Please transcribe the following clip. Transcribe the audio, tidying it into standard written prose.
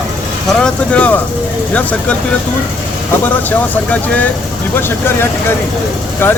फराळाचा मेळावा या संकल्पनेतून अमरनाथ सेवा संघाचे भीमाशंकर या ठिकाणी.